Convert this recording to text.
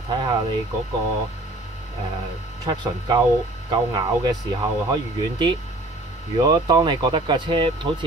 睇下你嗰個 traction 夠夠咬嘅時候，可以遠啲。如果當你覺得架車好似